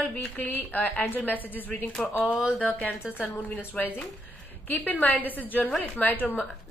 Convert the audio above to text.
Weekly angel messages reading for all the Cancer, Sun, Moon, Venus, Rising. Keep in mind this is general. It might or